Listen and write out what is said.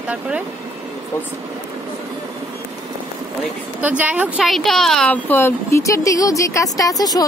তারপরে তো যাই হোক, শাড়িটা নিচের দিকেও যে কাজটা আছে।